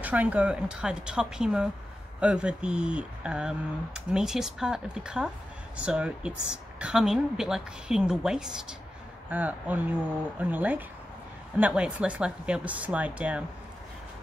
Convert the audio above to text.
Try and go and tie the top himo over the meatiest part of the calf, so it's come in a bit like hitting the waist on your leg, and that way it's less likely to be able to slide down.